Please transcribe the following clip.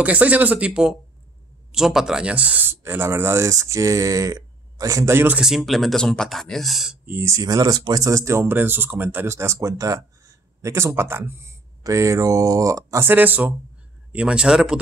Lo que está diciendo este tipo son patrañas. La verdad es que hay unos que simplemente son patanes. Y si ves la respuesta de este hombre en sus comentarios te das cuenta de que es un patán. Pero hacer eso y manchar la reputación